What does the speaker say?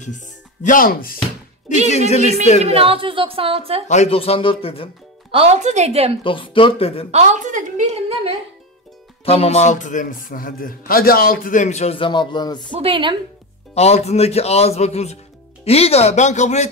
Yanlış. İkinci listede. 22.696. Hayır, 94 dedim. 6 dedim. 94 dedim. 6 dedim, bildim değil mi? Tamam, 6 demişsin hadi. Hadi 6 demiş Özlem ablanız. Bu benim. Altındaki ağız bakım. İyi de ben kabul